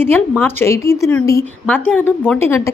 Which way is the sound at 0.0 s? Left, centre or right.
Centre.